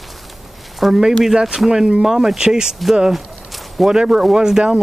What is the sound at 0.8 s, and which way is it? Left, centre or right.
Speech, centre.